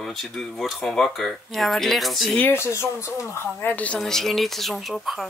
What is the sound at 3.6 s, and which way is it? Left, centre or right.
Speech, centre.